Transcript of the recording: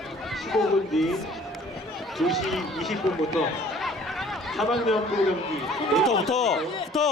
15분 뒤 2시 20분부터 3학년부 경기. 붙어 붙어 붙어.